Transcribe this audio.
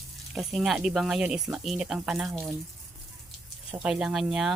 Kasi nga, di ba ngayon is mainit ang panahon. So, kailangan niya.